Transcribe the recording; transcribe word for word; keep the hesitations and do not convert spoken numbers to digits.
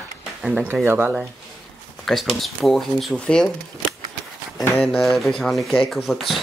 En dan kan je dat wel, hè. Poging zoveel. En uh, we gaan nu kijken of het.